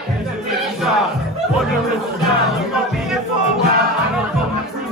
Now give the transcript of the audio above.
Wondering style, you gon' be here for a while. I don't.